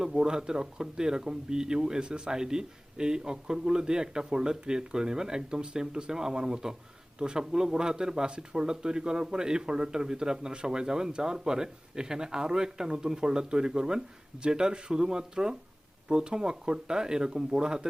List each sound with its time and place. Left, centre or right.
0.0 s speech: centre